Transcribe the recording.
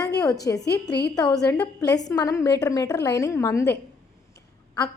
అలాగే వచ్చేసి 3000 ప్లస్ మనం metre metre lining మందే.